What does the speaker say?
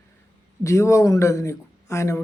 GO ఉండదు నీకు. ఆయన.